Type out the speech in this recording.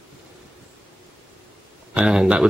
And that would